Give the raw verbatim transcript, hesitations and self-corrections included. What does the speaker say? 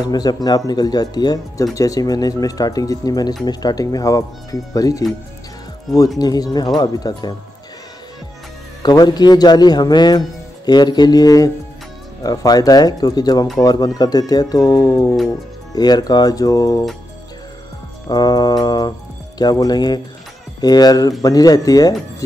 इसमें से अपने आप निकल जाती है। जब जैसे मैंने इसमें स्टार्टिंग जितनी मैंने इसमें स्टार्टिंग में हवा भरी थी वो उतनी ही इसमें हवा अभी तक है। कवर की ये जाली हमें एयर के लिए फ़ायदा है, क्योंकि जब हम कवर बंद कर देते हैं तो एयर का जो आ, क्या बोलेंगे, एयर बनी रहती है।